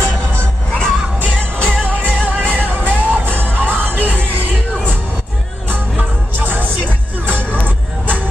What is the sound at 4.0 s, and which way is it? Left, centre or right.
Music, left.